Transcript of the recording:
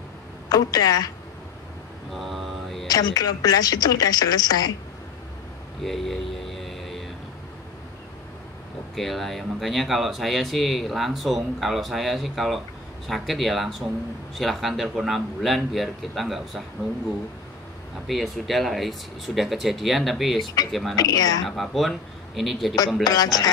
Udah. Oh iya. Jam 12 itu udah selesai. Iya. Oke lah ya, makanya kalau saya sih langsung, kalau saya sih kalau sakit ya langsung silahkan telepon ambulan biar kita nggak usah nunggu. Tapi ya sudahlah, sudah kejadian, tapi ya bagaimanapun dan apapun ini jadi pembelajaran.